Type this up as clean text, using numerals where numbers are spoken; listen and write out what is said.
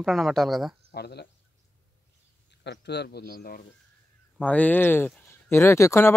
పట్టాలి కదా. పడతలే, కరెక్ట్ సరిపోతుంది అంతవరకు. మరి 20కి ఎక్కువనే.